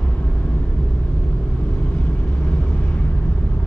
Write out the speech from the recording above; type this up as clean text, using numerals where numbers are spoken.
(no speech)